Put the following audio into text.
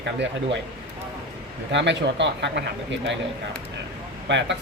การเลือกให้ด้วย หรือถ้าไม่ชัวร์ก็ทักมาถามในเพจได้เลยครับ แต่สัก